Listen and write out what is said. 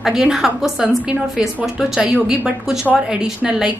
Again आपको sunscreen और face wash तो चाहिए होगी, बट कुछ और एडिशनल लाइक।